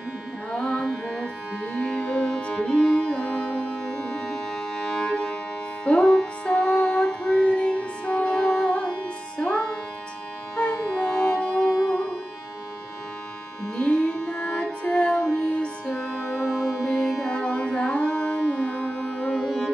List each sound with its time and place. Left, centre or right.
0.5 s music: left
0.8 s music: centre
1.6 s music: left
13.7 s music: left
16.4 s music: centre; by 19.1 s left
19.2 s music: centre